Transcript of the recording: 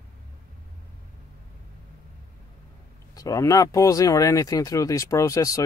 So I'm not pausing or anything through this process, so